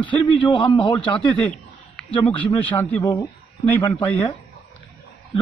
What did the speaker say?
फिर भी जो हम माहौल चाहते थे जम्मू कश्मीर में शांति, वो नहीं बन पाई है।